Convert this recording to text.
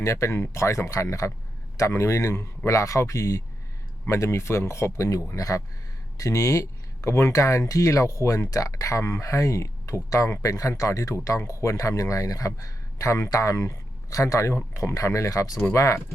นี้เป็น point สำคัญนะครับจำตรงนี้ไว้นิดนึงเวลาเข้า P มันจะมีเฟืองขบกันอยู่นะครับ ทีนี้กระบวนการที่เราควรจะทำให้ถูกต้องเป็นขั้นตอนที่ถูกต้องควรทำอย่างไรนะครับทำตามขั้นตอนที่ผมทำได้เลยครับ สมมติว่า